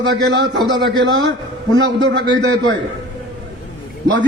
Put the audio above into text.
तारखेला, 14 तारखेला पुन्हा उद्धव ठाकरे इथं येतोय. माझी.